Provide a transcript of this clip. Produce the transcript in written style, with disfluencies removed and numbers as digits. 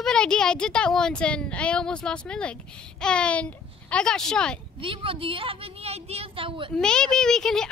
Stupid idea. I did that once and I almost lost my leg. And I got shot. Zebra, do you have any ideas that would... Maybe we can...